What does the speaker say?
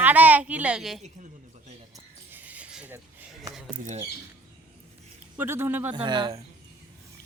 আড়া একই লাগে। ওটা ধনে পাতা না? হ্যাঁ।